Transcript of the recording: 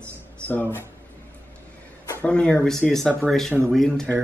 So from here we see a separation of the wheat and tare.